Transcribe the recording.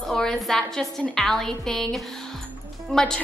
Or is that just an Allie thing?